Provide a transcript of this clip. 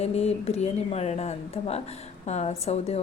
ಬಿರಿಯಾನಿ ಮಾಡೋಣ ಅಂತ ಸೌದೆ.